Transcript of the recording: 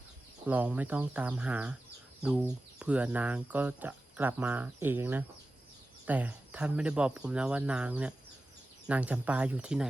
ลองไม่ต้องตามหาดูเผื่อนางก็จะกลับมาเองนะ แต่ท่านไม่ได้บอกผมนะว่านางเนี่ย นางจำปาอยู่ที่ไหน